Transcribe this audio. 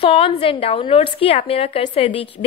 Forms and downloads की। आप मेरा कर्सर